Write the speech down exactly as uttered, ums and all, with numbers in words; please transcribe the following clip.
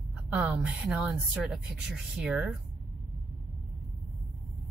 Um, and I'll insert a picture here.